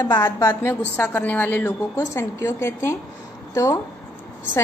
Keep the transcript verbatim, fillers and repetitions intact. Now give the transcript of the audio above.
बात बात में गुस्सा करने वाले लोगों को सनकियो कहते हैं। तो।